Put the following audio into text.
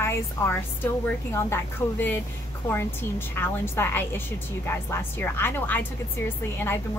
Guys are still working on that COVID quarantine challenge that I issued to you guys last year. I know I took it seriously, and I've been